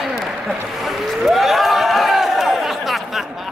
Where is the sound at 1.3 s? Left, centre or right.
Centre.